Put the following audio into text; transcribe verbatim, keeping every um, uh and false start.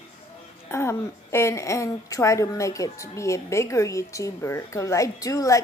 Um, and, and try to make it to be a bigger YouTuber, 'cause I do like